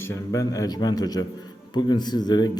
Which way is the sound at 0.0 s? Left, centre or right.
Centre.